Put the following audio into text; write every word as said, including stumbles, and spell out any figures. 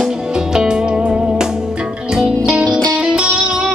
(no speech)